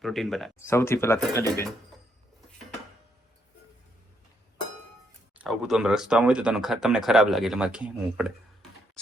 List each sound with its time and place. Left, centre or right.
0.0 s speech: centre
5.4 s speech: centre